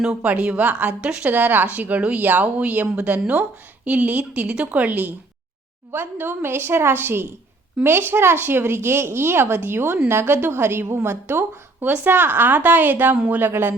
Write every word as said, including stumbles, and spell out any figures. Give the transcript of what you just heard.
ಪಡೆಯುವ ಅದೃಷ್ಟದ ರಾಶಿಗಳು ಯಾವುವು ಎಂಬುದನ್ನು ಇಲ್ಲಿ ತಿಳಿದುಕೊಳ್ಳಿ. ಒಂದು, ಮೇಷರಾಶಿ. ಮೇಷರಾಶಿಯವರಿಗೆ ಈ ಅವಧಿಯು ನಗದು ಹರಿವು ಮತ್ತು ಹೊಸ ಆದಾಯದ ಮೂಲಗಳನ್ನು.